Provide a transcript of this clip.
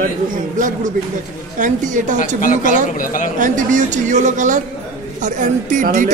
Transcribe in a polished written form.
Blood grouping. Anti এটা হচ্ছে blue colour, anti B হচ্ছে ইয়েলো কালার, আর অ্যান্টি ডিটা।